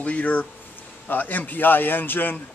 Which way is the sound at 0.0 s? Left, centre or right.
Left.